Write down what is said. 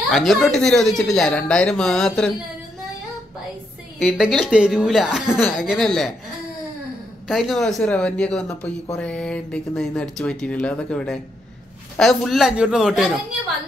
500 തൊട്ട് നിരോധിച്ചിട്ടില്ല, 2000 മാത്രം ഉണ്ടെങ്കിൽ തരൂല. അങ്ങനെയല്ലേ? കഴിഞ്ഞ പ്രാവശ്യം റവന്യൂ ഒക്കെ വന്നപ്പോ ഈ കൊറേ ഉണ്ടെക്കുന്ന അടിച്ചു മാറ്റിനല്ലോ, അതൊക്കെ ഇവിടെ അത് ഫുള്ള് 500 not തരും.